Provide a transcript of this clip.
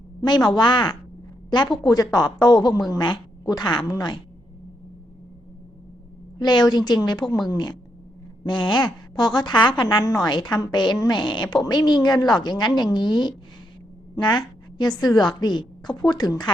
ไม่มาว่า และพวกกูจะตอบโต้พวกมึงไหมกูถามมึงหน่อย เลวจริงๆเลยพวกมึงเนี่ย แหมพอเขาท้าพนันหน่อยทำเป็นแหมผมไม่มีเงินหรอกอย่างนั้นอย่างนี้ นะอย่าเสือกดิเขาพูดถึงใคร